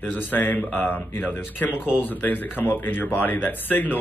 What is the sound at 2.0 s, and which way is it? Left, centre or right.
A man's voice, left.